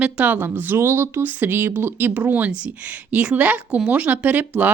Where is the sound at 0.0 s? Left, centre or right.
Right.